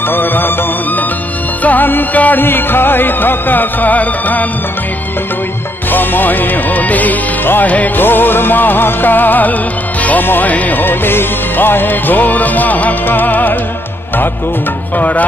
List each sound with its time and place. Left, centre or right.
0.1 s music: left
1.6 s music: left
5.9 s music: left
8.0 s music: left
15.0 s music: left